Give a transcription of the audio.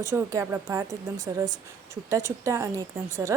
છો કે આપણા ભાત એકદમ સરસ છૂટા છૂટા અને એકદમ સરસ.